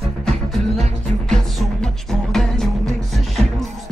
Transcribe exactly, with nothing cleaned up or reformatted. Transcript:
Acting like you got so much more than your mix of shoes.